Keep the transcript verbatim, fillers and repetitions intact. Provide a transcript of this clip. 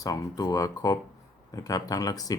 สองตัวครบนะครับทั้งหลักสิบ